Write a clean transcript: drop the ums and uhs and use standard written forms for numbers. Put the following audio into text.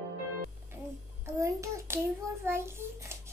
1 2 3 4 5 6.